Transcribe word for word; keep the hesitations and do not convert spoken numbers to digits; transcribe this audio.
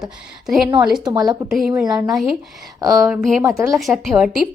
तर हे नॉलेज तुम्हाला कुठेही मिळणार नाही, हे मात्र लक्षात ठेवा टीप.